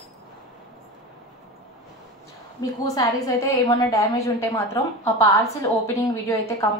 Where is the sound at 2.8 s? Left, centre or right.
Centre.